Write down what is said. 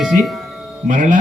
మరలా.